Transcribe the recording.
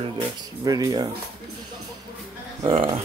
This video.